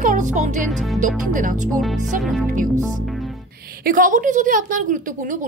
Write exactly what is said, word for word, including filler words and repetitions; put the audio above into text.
Correspondent, দক্ষিণ Dinajpur, seven news. এই খবরটি যদি আপনার গুরুত্বপূর্ণ।